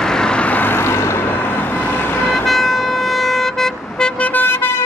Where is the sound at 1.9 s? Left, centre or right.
Left.